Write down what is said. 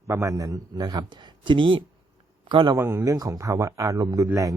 ประมาณนั้นนะครับ ทีนี้ ก็ระวังเรื่องของภาวะอารมณ์รุนแรง